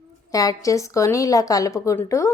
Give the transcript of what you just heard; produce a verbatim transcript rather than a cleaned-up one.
Add చేసుకొని ఇలా కలుపుకుంటూ.